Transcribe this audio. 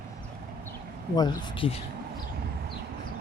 Ławki.